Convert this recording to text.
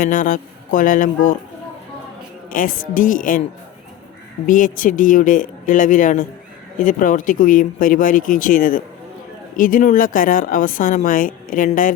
Menara Kuala Lumpur SDN BHDയുടെ ഇളവിലാണ് ഇത് പ്രവർത്തിക്കുകയും പരിപാലിക്കുകയും ചെയ്യുന്നത്. ഇതിനുള്ള കരാർ അവസാനമായി.